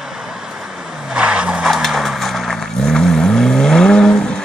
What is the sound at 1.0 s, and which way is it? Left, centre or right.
Vehicle, right.